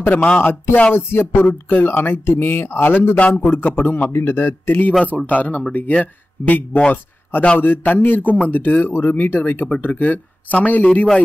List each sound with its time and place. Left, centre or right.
0.0 s speech: left
3.2 s speech: left
3.4 s speech: left
4.1 s speech: left
5.0 s speech: left